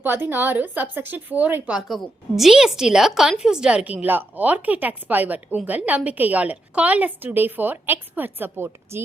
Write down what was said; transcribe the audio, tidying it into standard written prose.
16 subsection 4ஐ பார்க்கவும். ஜிஎஸ்டில கன்ஃபியூஸ்டா இருக்கீங்களா? RK tax pivot உங்கள் நம்பிக்கையாளர். Call us today for expert support.